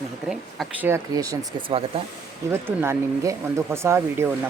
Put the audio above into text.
ಸ್ನೇಹಿತರೆ, ಅಕ್ಷಯ ಕ್ರಿಯೇಷನ್ಸ್ಗೆ ಸ್ವಾಗತ. ಇವತ್ತು ನಾನು ನಿಮಗೆ ಒಂದು ಹೊಸ ವಿಡಿಯೋವನ್ನು.